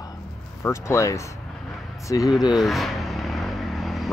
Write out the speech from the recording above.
First place. Let's see who it is.